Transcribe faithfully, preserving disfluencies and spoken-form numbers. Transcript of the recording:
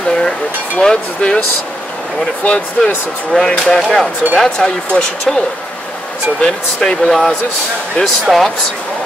There, it floods this, and when it floods this, it's running back out. So that's how you flush a toilet. So then it stabilizes, this stops.